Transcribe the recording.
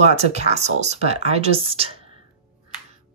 Lots of castles, but I just